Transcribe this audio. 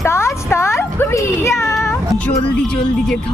তাজ তাল জলদি জলদি যেতে।